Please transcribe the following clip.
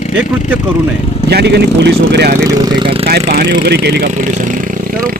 हे कृत्य करू नये. या ठिकाणी पोलीस वगैरे आलेले होते का? काय पाहणी वगैरे केली का पोलिसांनी? सर्व.